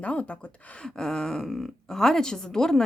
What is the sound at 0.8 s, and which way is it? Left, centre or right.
Speech, centre.